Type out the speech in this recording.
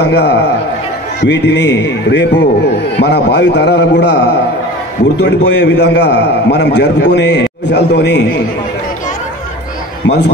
వీటిని రేపు మన భావి తరాలకు కూడా గుర్తుండిపోయే విధంగా మనం జరుపుకునే అంశాలతోని మనసు.